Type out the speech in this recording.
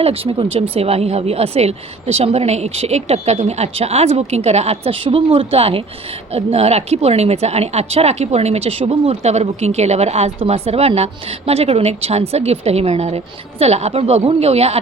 लक्ष्मी कुंचम सेवा ही हवी असेल तर 100 नाही 101% तुम्ही आजच्या आज बुकिंग करा. आजचा शुभ मुहूर्त आहे राखी पौर्णिमेचा आणि आजच्या राखी पौर्णिमेच्या शुभ मुहूर्तावर बुकिंग केल्यावर आज तुम्हा सर्वांना माझ्याकडून एक छानसं गिफ्टही मिळणार आहे. चला, आपण बघून घेऊया.